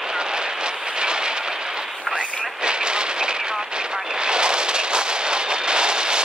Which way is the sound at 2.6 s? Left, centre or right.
Right.